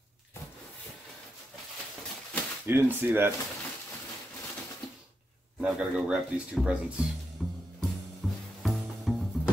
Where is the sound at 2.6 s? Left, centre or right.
Right.